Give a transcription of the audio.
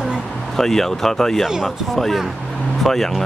它咬它，它痒啊，发痒，发痒啊。